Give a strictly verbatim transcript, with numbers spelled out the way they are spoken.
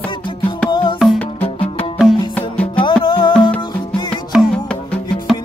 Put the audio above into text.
نسيتك خلاص، أحسن قرار خديته يكفي.